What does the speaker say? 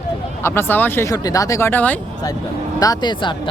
আপনার চাওয়া 66। দাঁতে কয়টা ভাই? দাঁতে 4টা।